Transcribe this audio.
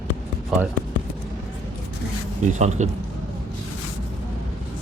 พอย มีช้อนขึ้น